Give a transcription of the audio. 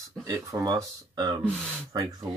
It from us. Thank you for